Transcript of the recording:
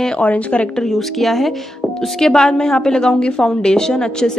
Orange corrector use किया है। उसके बाद मैं यहाँ पे लगाऊंगी फाउंडेशन अच्छे से।